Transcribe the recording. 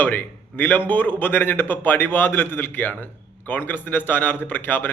അവരെ നിലമ്പൂർ ഉപതെരഞ്ഞെടുപ്പ് പടിവാതിലെത്തി നിൽക്കുകയാണ്. കോൺഗ്രസിന്റെ സ്ഥാനാർത്ഥി പ്രഖ്യാപനം.